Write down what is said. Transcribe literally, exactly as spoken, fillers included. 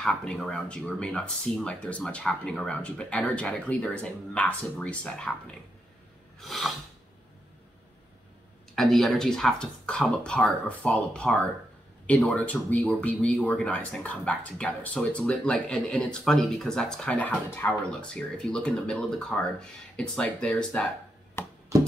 Happening around you, or may not seem like there's much happening around you, but energetically there is a massive reset happening. And the energies have to come apart or fall apart in order to re or be reorganized and come back together. So it's lit like, and, and it's funny because that's kind of how the tower looks here. If you look in the middle of the card, it's like there's that